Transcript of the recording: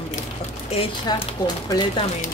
Hecha completamente.